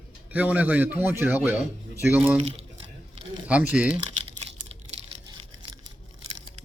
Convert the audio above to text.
퇴원해서 이제 통원 치료하고요. 지금은 잠시.